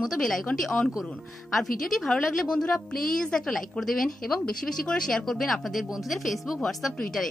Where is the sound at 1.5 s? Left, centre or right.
Centre.